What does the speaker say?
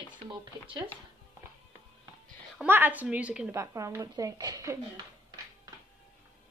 Make some more pictures. I might add some music in the background, what do you think? Yeah.